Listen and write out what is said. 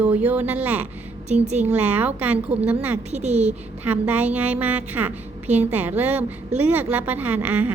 โย่นั่นแหละ จริงๆ แล้วการคุมน้ำหนักที่ดีทำได้ง่ายมากค่ะ เพียงแต่เริ่มเลือกรับประทานอาหาร